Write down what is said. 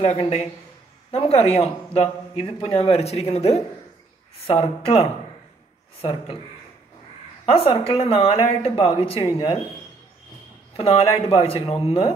മനസ്സിലാക്കണ്ടേ? നമുക്കറിയാം, ഇതാ ഇതിപ്പോൾ ഞാൻ വരച്ചിരിക്കുന്നത് സർക്കിളാണ്. സർക്കിൾ. ആ സർക്കിളിനെ നാലായിട്ട് ഭാഗിച്ചു കഴിഞ്ഞാൽ, ഇപ്പോൾ നാലായിട്ട് ഭാഗിച്ചേക്കണം, 1.